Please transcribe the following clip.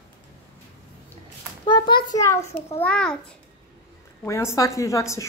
Mas pode tirar o chocolate? O Enzo tá aqui já com esse